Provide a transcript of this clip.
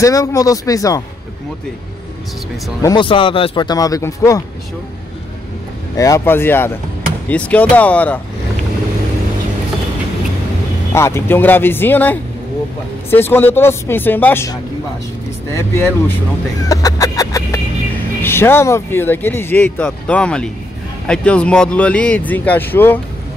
Você mesmo que montou a suspensão? Eu que montei. Suspensão, né? Vamos mostrar lá atrás do porta-malas, ver como ficou? Fechou. É, rapaziada. Isso que é o da hora. Ah, tem que ter um gravezinho, né? Opa. Você escondeu toda a suspensão embaixo? Tá aqui embaixo. Step é luxo, não tem. Chama, filho, daquele jeito, ó. Toma ali. Aí tem os módulos ali, desencaixou.